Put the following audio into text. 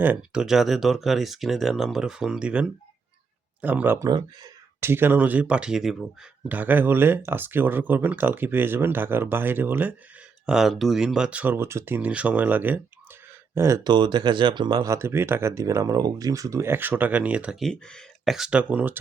হ্যাঁ, তো যাদের দরকার স্ক্রিনে দেওয়ার নাম্বারে ফোন দিবেন, আমরা আপনার ঠিকানা অনুযায়ী পাঠিয়ে দিব। ঢাকায় হলে আজকে অর্ডার করবেন, কালকে পেয়ে যাবেন। ঢাকার বাইরে হলে 2 দিন বা সর্বোচ্চ 3 দিন সময় লাগে। হ্যাঁ, তো দেখা যায় আপনি মাল হাতে পেয়ে টাকা দিবেন। আমরা অগ্রিম শুধু 100 টাকা নিয়ে থাকি, এক্সট্রা কোনো।